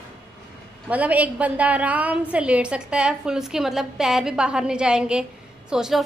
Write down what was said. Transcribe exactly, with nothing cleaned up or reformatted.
मतलब एक बंदा आराम से लेट सकता है फुल, उसकी मतलब पैर भी बाहर नहीं जाएंगे, सोच लो।